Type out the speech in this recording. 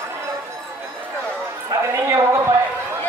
அது நீங்க உங்க.